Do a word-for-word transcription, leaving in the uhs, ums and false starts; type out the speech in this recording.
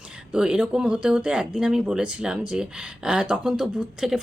তো এরকম হতে হতে একদিন আমি বলেছিলাম যে তখন তো বুথ থেকে।